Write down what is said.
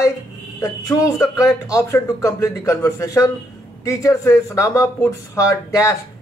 The choose the correct option to complete the conversation. Teacher says Rama puts her dash.